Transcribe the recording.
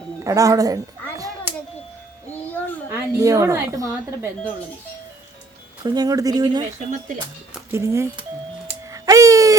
എടാ അവിടെ. ആ ലിയോണുമായിട്ട് മാത്രം ബന്ധമുള്ളത്. കുഞ്ഞങ്ങോട്ട് തിരിഞ്ഞ. വിഷമത്തില്. തിരിഞ്ഞേ. ഐ.